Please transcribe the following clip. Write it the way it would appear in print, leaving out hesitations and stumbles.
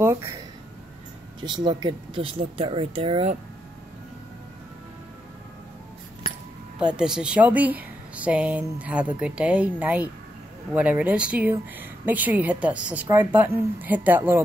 Just look that right there up. But this is Shelbie saying have a good day, night, whatever it is to you. Make sure you hit that subscribe button, hit that little